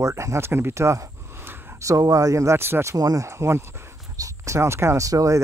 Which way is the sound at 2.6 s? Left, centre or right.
Right.